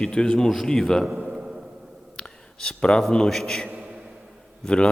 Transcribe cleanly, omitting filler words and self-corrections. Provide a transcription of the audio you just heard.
To jest możliwe. Sprawność w